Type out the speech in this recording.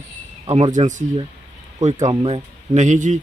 ایمرجنسی ہے، کوئی کم ہے۔ نہیں جی۔